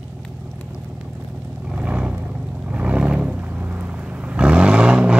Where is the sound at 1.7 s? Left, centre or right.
Right.